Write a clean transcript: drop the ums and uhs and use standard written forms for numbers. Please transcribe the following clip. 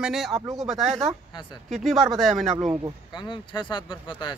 मैंने आप लोगों को बताया था। हाँ सर। कितनी बार बताया मैंने आप लोगों को? कम से कम 6-7 बार बताया।